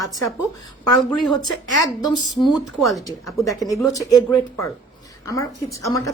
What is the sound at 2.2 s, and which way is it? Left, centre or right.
Speech, centre.